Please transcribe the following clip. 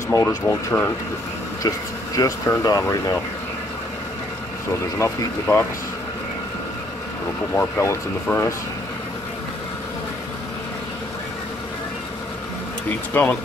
Motors won't turn. Just turned on right now. So there's enough heat in the box. We'll put more pellets in the furnace. Heat's coming.